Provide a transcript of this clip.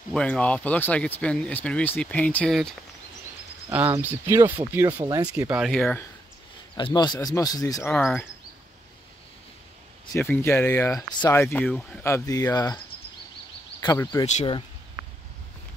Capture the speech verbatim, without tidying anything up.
Wearing off, but looks like it's been it's been recently painted. Um, it's a beautiful, beautiful landscape out here, as most as most of these are. See if we can get a uh, side view of the uh, covered bridge here.